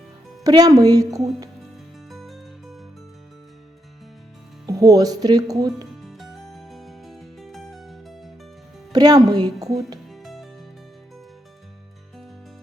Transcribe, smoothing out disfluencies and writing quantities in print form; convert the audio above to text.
Прямий кут, гострий кут, прямий кут.